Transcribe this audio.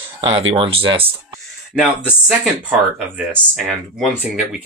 The orange zest. Now, the second part of this, and one thing that we